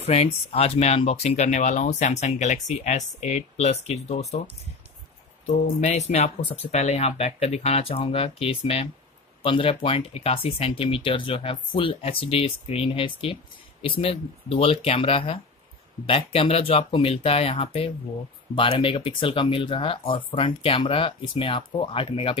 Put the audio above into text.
Friends, आज मैं unboxing करने वाला हूँ Samsung Galaxy S8 Plus की दोस्तों। तो मैं इसमें आपको सबसे पहले यहाँ बैक का दिखाना चाहूँगा कि इसमें 15.81 सेंटीमीटर जो है full HD screen है इसकी। इसमें डुअल कैमरा है। बैक कैमरा जो आपको मिलता है यहाँ पे वो 12 मेगापिक्सल का मिल रहा है और फ्रंट कैमरा इसमें आपको 8 मेगापिक्सल।